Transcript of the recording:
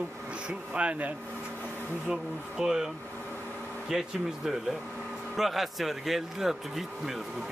Şu aynen kuzumuz, koyun, geçimiz de öyle. Bırak kaç sefer geldi de gitmiyor.